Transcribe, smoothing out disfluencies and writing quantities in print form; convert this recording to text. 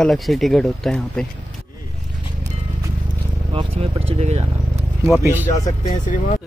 अलग से टिकट होता है यहाँ पे। वापसी में पर्ची देके जाना। वापिस जा सकते हैं श्रीमान।